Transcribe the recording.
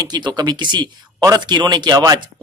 की तो कभी किसी औरत की रोने की आवाज।